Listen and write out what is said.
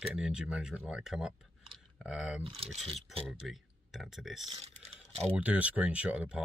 Getting the engine management light come up, which is probably down to this. I will do a screenshot of the part.